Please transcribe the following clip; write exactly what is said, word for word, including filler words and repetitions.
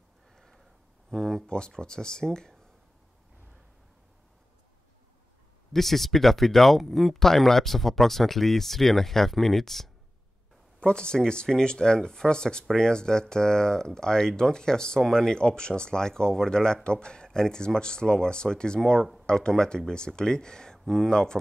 Mm, post-processing. This is speed up video, time lapse of approximately three and a half minutes. Processing is finished, and first experience that uh, I don't have so many options like over the laptop, and it is much slower, so it is more automatic basically. Now from